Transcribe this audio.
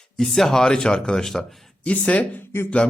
İse hariç arkadaşlar. İse yüklem.